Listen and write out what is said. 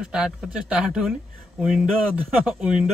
Start କରୁଛେ, start ହଉନି। Window.